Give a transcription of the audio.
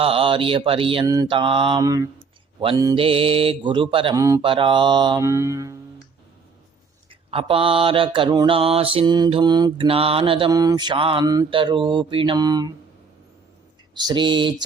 ఆచార్యపర్యంతాం వందే గురుపరంపరాం. అపార కరుణాసింధుం జ్ఞానదం శాంతరూపిణం శ్రీ.